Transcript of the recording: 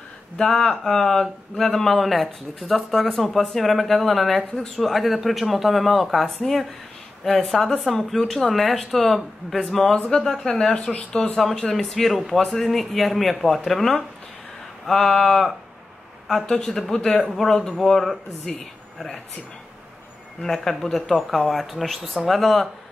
Da gledam malo Netflix. Dosta toga sam u posljednje vreme gledala na Netflixu, ajde da pričamo o tome malo kasnije. Sada sam uključila nešto bez mozga, dakle nešto što samo će da mi svira u pozadini jer mi je potrebno. A to će da bude World War Z, recimo. Nekad bude to kao, eto, nešto što sam gledala.